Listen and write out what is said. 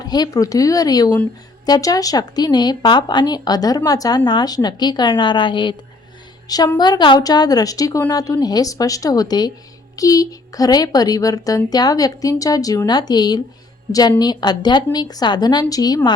हे पृथ्वीवर येऊन त्याच्या शक्तीने पाप आणि अधर्माचा नाश नक्की करणार आहेत. 100 गावच्या दृष्टिकोनातून हे स्पष्ट होते की खरे परिवर्तन त्या व्यक्तींच्या जीवनात येईल ज्यांनी आध्यात्मिक साधनांची.